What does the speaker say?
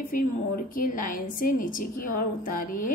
फिर मोड़ के लाइन से नीचे की ओर उतारिए।